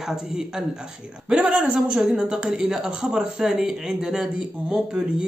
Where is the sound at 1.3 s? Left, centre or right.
Right.